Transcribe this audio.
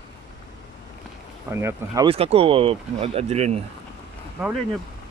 Понятно. А вы из какого отделения? Управление.